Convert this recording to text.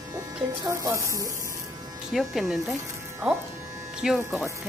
어? 괜찮을 것 같은데? 귀엽겠는데? 어? 귀여울 것 같아.